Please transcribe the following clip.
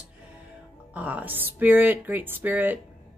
Spirit, Great Spirit.